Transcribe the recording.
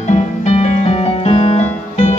(no speech)